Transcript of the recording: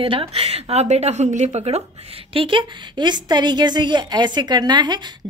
मेरा। आप बेटा उंगली पकड़ो, ठीक है। इस तरीके से ये ऐसे करना है।